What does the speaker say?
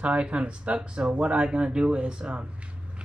Tie kind of stuck, so what I'm gonna do is